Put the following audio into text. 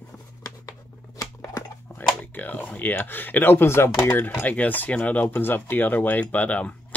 There we go. Yeah, it opens up weird. I guess, you know, it opens up the other way, but.